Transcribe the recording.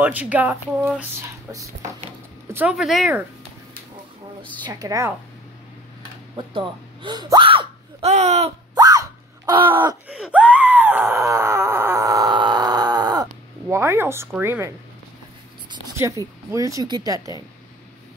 What you got for us? It's over there. Oh, let's check it out. What the? Ah! Ah! Ah! Ah! Why are y'all screaming? Jeffy, where'd you get that thing?